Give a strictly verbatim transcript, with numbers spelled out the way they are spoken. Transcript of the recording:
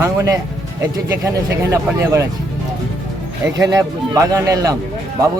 ভাঙনে একটু যেখানে সেখানে পালিয়ে বেড়াচ্ছি। এখানে বাগান এলাম বাবু।